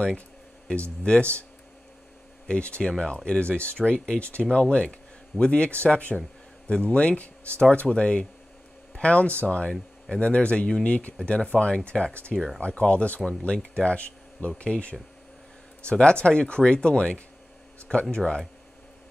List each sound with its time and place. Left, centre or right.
1.0 s speech: left
2.4 s speech: left